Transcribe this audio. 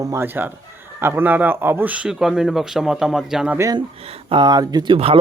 মাজার। আপনারা অবশ্যই কমেন্ট বক্সে মতামত জানাবেন, আর যদি ভালো।